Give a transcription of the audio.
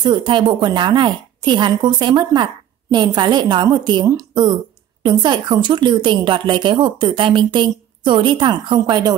Sự thay bộ quần áo này thì hắn cũng sẽ mất mặt, nên phá lệ nói một tiếng ừ, đứng dậy không chút lưu tình đoạt lấy cái hộp từ tay Minh Tinh, rồi đi thẳng không quay đầu.